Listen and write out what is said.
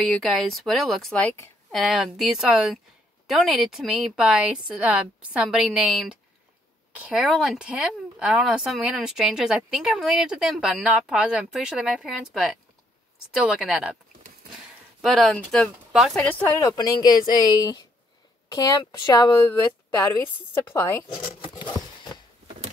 You guys what it looks like. And these are donated to me by somebody named Carol and Tim. I don't know, some random strangers. I think I'm related to them, but I'm not positive. I'm pretty sure they're my parents, but still looking that up. But the box I just started opening is a camp shower with battery supply.